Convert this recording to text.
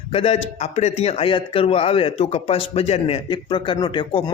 કદાચ આપણે ત્યાં આયાત કરવા આવે તો કપાસ બજારને એક પ્રકારનો ટેકો.